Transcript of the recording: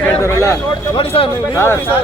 ನೋಡಿ ಸರ್, ನೀವು.